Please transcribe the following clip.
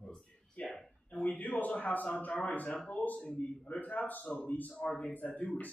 Most games. Yeah, and we do also have some genre examples in the other tabs. So these are games that do.